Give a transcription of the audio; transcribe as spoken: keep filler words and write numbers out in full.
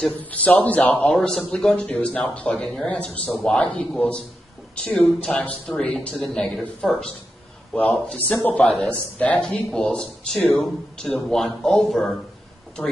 To solve these out, all we're simply going to do is now plug in your answer. So y equals two times three to the negative first. Well, to simplify this, that equals two to the one over